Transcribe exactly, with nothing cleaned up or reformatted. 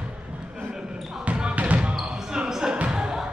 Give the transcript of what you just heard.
不是不是。